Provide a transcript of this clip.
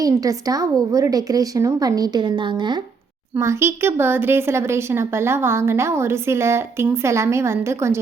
இன்ட்ரெஸ்ட்டாக ஒவ்வொரு டெக்கரேஷனும் பண்ணிகிட்டு இருந்தாங்க. மஹிக்கு பர்த்டே செலிப்ரேஷன் அப்போல்லாம் வாங்கின ஒரு சில திங்ஸ் எல்லாமே வந்து கொஞ்சம்.